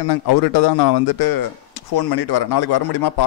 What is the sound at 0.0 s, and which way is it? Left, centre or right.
A man's voice, left.